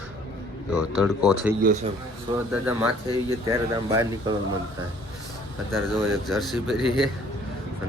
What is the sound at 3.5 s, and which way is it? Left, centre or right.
Speech, centre.